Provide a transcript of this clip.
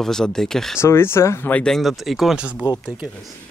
Of is dat dikker? Zoiets, hè? Maar ik denk dat eekhoorntjesbrood dikker is.